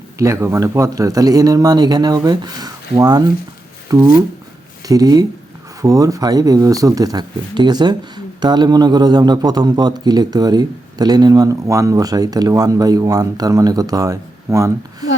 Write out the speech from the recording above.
লেখো, মানে পদটা। তাহলে এন এর মান এখানে হবে 1, 2, 3, 4, 5, এভাবে চলতে থাকবে, ঠিক আছে? তাহলে মনে করো যে আমরা প্রথম পদ কি লিখতে পারি? তাহলে এন এর মান 1 বসাই, তাহলে 1 বাই 1, তার মানে কত হয়? 1।